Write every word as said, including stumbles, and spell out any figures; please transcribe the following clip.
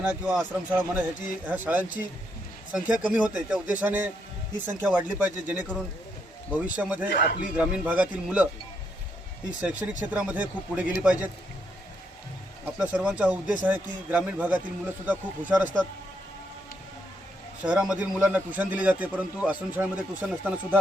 किंवा आश्रमशाळा म्हणा, ह्याची ह्या शाळांची संख्या कमी होते. त्या उद्देशाने ही संख्या वाढली पाहिजे, जेणेकरून भविष्यामध्ये आपली ग्रामीण भागातील मुलं ही शैक्षणिक क्षेत्रामध्ये खूप पुढे गेली पाहिजेत. आपला सर्वांचा हा उद्देश आहे की ग्रामीण भागातील मुलंसुद्धा खूप हुशार असतात. शहरामधील मुलांना ट्युशन दिली जाते, परंतु आश्रमशाळेमध्ये ट्युशन नसताना सुद्धा.